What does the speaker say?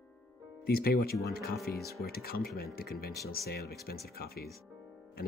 These pay-what-you-want coffees were to complement the conventional sale of expensive coffees, and